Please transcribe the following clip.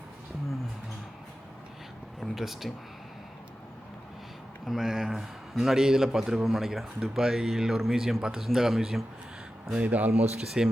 Interesting. நம்ம முன்னாடியே இதில் பார்த்துருப்போம்னு நினைக்கிறேன். துபாயில் ஒரு மியூசியம் பார்த்தோம், சிந்தகா மியூசியம். அதான் இது ஆல்மோஸ்ட் சேம்.